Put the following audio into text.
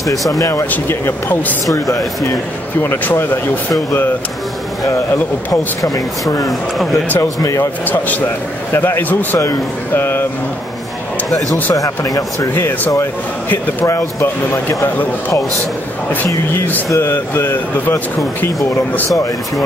This, I'm now actually getting a pulse through that. If you want to try that, you'll feel a little pulse coming through that tells me I've touched that. Now that is also happening up through here. So I hit the browse button and I get that little pulse. If you use the vertical keyboard on the side, if you want.